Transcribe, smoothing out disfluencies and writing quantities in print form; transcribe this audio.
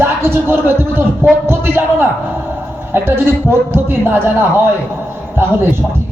যা কিছু করবে তুমি তো পদ্ধতি জানো না। একটা যদি পদ্ধতি না জানা হয় তাহলে সঠিক।